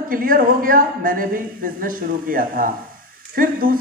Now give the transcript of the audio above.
Clear हो गया, मैंने भी बिजनेस शुरू किया था। फिर दूसरा।